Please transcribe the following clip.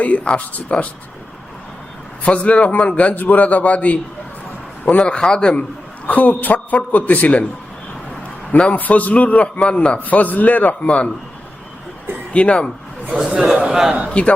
আসছে তো আসছে। ফজলে রহমান গঞ্জ মুরাদাবাদী, ওনার খাদেম খুব ছটফট করতেছিলেন। নাম ফজলুর রহমান না, ফজলে রহমান। কি নাম? কিতাব।